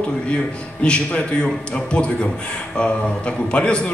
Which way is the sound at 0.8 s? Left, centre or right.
Centre.